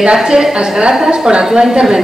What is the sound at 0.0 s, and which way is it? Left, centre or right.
A woman's voice, centre.